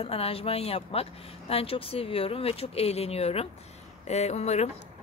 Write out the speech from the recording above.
Aranjman yapmak. Ben çok seviyorum ve çok eğleniyorum. Umarım.